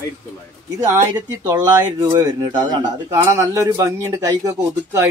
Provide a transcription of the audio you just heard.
ഇത് 1900 രൂപ വരുന്നു കേട്ടോ. അത് കണ്ട, അത് കാണാൻ നല്ലൊരു ഭംഗിയുണ്ട്, കൈക്കൊക്കെ ഒതുക്കായിട്ട്.